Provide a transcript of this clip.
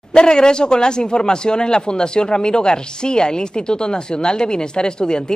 De regreso con las informaciones, la Fundación Ramiro García, el Instituto Nacional de Bienestar Estudiantil.